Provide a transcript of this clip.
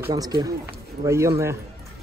Американские военные.